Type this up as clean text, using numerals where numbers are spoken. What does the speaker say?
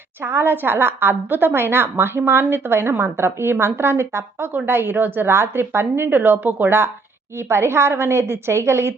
చాలా చాలా అద్భుతమైన మహిమాన్వితమైన మంత్రం. ఈ మంత్రాన్ని తప్పకుండా ఈరోజు రాత్రి 12 లోపు కూడా ఈ పరిహారం అనేది చేయగలిగితే.